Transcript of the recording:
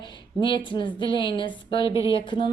Niyetiniz, dileğiniz, böyle bir yakınınız.